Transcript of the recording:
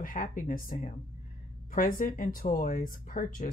Happiness to him. Present and toys purchased.